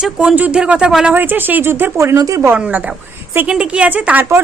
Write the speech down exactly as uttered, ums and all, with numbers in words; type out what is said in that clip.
কোন যুদ্ধের কথা বলা হয়েছে, সেই যুদ্ধের পরিণতির বর্ণনা দাও। সেকেন্ডে কি আছে? তারপর।